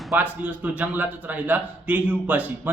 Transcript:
5 दिवस तो जंगलातच राहिला, तेही उपाशी. पण